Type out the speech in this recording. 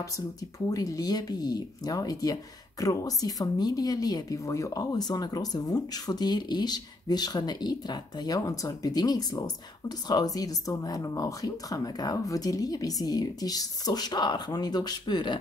Absolute pure Liebe, ja, in die grosse Familienliebe, die ja auch so ein grosser Wunsch von dir ist, wirst du können eintreten, ja, und zwar bedingungslos. Und das kann auch sein, dass da nachher noch mal Kinder kommen, gell? Weil die Liebe, die ist so stark, die ich hier spüre.